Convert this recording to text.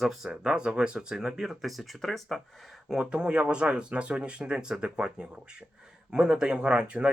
За все, да, за весь оцей набір 1300. От, тому я вважаю, на сьогоднішній день це адекватні гроші. Ми надаємо гарантію на